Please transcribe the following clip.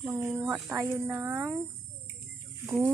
Mangunguha tayo ng.